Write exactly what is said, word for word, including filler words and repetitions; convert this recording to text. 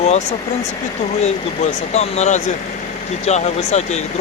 В принципі, того я і добився. Там наразі ті тяги висять, я їх.